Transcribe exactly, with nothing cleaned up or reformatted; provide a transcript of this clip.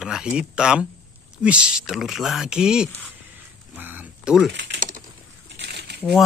Warna hitam. Wis, telur lagi. Mantul. Wah.